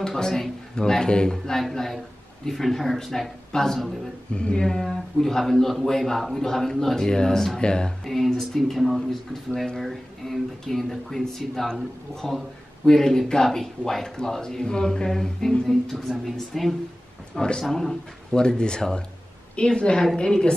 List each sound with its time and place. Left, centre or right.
0.0 s speech: centre
4.3 s speech: left
4.6 s speech: centre
8.0 s speech: centre
17.4 s speech: centre
18.3 s speech: left